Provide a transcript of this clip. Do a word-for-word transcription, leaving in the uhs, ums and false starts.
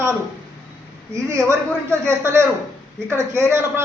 ఇది ఎవరి గురించో చేస్తలేరు. ఇక్కడ చేర్యాల.